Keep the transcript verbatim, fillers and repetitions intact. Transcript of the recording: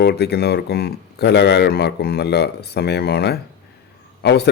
പ്രവർത്തിക്കുന്നവർക്കും കലാകാരന്മാർക്കും നല്ല സമയമാണ്. അവസരം.